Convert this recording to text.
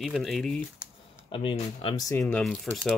Even 80. I mean, I'm seeing them for sale.